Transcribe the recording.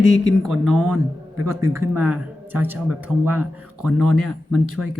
ดีกินก่อนนอน แล้วก็ตื่นขึ้นมาเช้าๆแบบท้องว่างก่อนนอนเนี่ยมันช่วย